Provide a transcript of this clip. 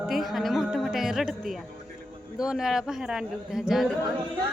ती आणि मोठ्या मोठ्याने रडती या. दोन वेळा बाहेर आणली होती ह्याच्या आधी पण.